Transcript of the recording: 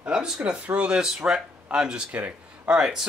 And I'm just going to throw this right... I'm just kidding.